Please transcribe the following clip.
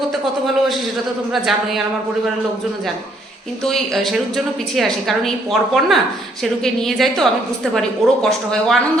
করতে কত ভালোবাসি সেটা তো তোমরা জানোই, আর আমার পরিবারের লোকজনও জানে। কিন্তু ওই শেরুর জন্য পিছিয়ে আসি, কারণ এই পরপর না শেরুকে নিয়ে যাই তো আমি বুঝতে পারি ওরও কষ্ট হয়, ও আনন্দ।